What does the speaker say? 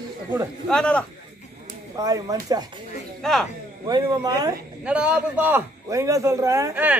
கூட. வேணாடா. பாய் மனுஷா. என்ன? ஒழுங்கு மாமா. என்னடா புஷ்பா? ஒழுங்கா சொல்றேன்.